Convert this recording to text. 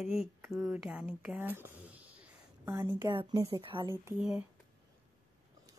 Very good Anika. Anika अपने से खा लेती है।